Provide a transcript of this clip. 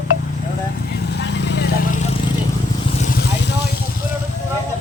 എവിടെ?